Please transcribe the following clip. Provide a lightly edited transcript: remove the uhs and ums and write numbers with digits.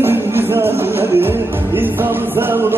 Güzelleri, insanı sevda.